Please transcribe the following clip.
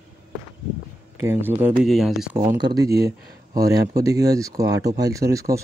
Cancel कर दीजिए, यहाँ से इसको ऑन कर दीजिए। और यहाँ आपको देखिएगा इसको auto file service का।